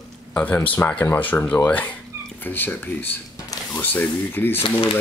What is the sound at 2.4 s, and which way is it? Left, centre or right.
Speech, left.